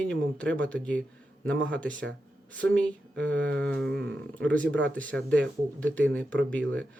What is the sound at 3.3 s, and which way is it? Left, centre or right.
Speech, right.